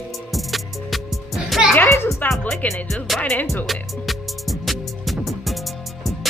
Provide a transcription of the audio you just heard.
You need to stop licking it. Just bite into it.